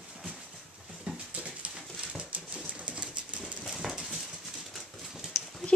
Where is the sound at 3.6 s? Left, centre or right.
Centre.